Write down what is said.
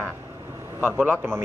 ต๋อนปลดล็อกจะบ่ม